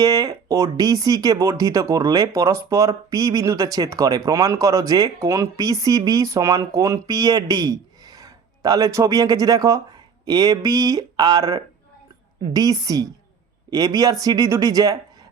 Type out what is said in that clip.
ও ডিসিকে বর্ধিত করলে পরস্পর পি বিন্দুতে ছেদ করে। প্রমাণ করো যে কোণ পিসিবি সমান কোণ পিএডি। তাহলে ছবি এঁকেছি দেখো, এবি আর ডিসি, এবি আর সিডি দুটি জ্যা।